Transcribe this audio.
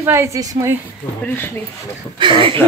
Здесь мы пришли.